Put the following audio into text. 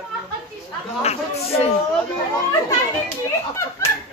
আছে।